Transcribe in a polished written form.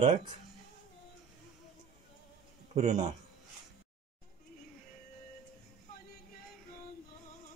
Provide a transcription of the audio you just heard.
Fırına.